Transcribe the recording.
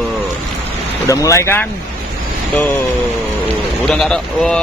Udah mulai kan? Tuh, udah nggak ada.